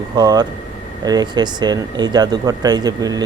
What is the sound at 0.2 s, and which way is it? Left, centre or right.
Speech, centre.